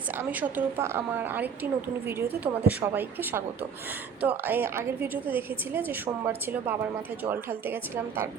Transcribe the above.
আমি শতরূপা, আমার আরেকটি নতুন ভিডিওতে তোমাদের সবাইকে স্বাগত। তো আগের ভিডিওতে দেখেছিলে যে সোমবার ছিল, বাবার মাথায় জল ঢালতে গেছিলাম। তারপর।